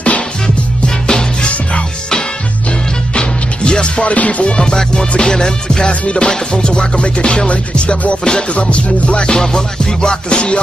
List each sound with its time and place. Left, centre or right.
0.8 s music: centre
3.2 s music: left
4.6 s music: centre
8.5 s music: left